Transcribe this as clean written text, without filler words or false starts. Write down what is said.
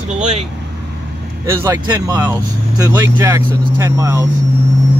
To the lake is like 10 miles. To Lake Jackson is 10 miles.